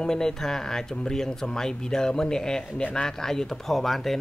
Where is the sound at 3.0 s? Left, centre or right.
Centre.